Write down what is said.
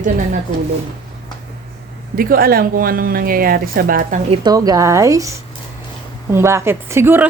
Dito na natulog. Di ko alam kung anong nangyayari sa batang ito, guys. Kung bakit. Siguro.